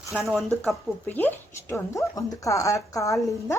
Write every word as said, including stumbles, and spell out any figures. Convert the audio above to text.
ನಾನು ಒಂದು ಕಪ್ ಉಪ್ಪಿಗೆ ಇಷ್ಟೊಂದು ಒಂದು ಕಾ ಕಾಲಿಂದ.